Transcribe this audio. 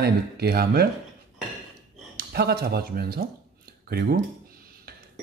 느끼함을 파가 잡아주면서 그리고.